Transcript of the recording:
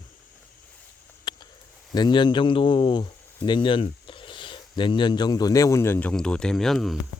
내년 정도, 내후년 정도 되면.